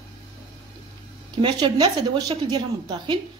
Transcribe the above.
كما شفتوا البنات هذا هو الشكل ديالها من الداخل.